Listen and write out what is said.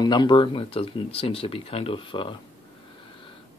Number. It doesn't seems to be kind of